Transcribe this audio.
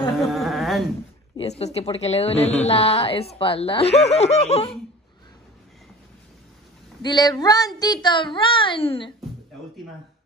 Y después que porque le duele la espalda. Dile, run, Tito, run. La última.